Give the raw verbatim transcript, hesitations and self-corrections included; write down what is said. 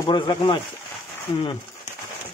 Разогнать.